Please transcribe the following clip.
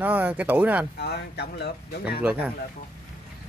Nó cái tuổi nó anh. Trọng lượt, trọng lượt ha.